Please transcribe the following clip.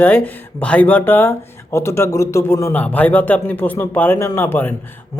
যায় ভাইভাটা অতটা গুরুত্বপূর্ণ না। ভাইভাতে আপনি প্রশ্ন পারেন আর না পারেন।